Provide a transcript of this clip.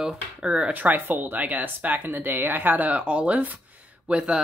Or a trifold, I guess, back in the day. I had a olive with a